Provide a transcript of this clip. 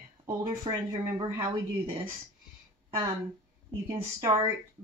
Older friends remember how we do this. You can start